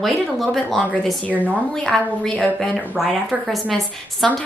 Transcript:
Waited a little bit longer this year. Normally I will reopen right after Christmas. Sometimes